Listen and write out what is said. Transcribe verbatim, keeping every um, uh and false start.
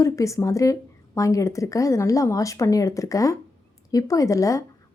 Piece மாதிரி வாங்கி எடுத்திருக்கேன். இது நல்லா வாஷ் பண்ணி எடுத்திருக்கேன். இப்போ இதில்.